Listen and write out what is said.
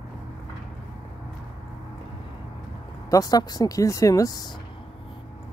Доставкасын келісеміз.